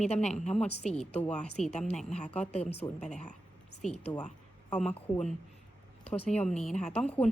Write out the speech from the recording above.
มีตำแหน่งทั้งหมด 4 ตัว 4 ตำแหน่งนะคะ ก็เติม 0 ไปเลยค่ะ 4 ตัว เอามาคูณ ทศนิยมนี้นะคะ ต้องคูณ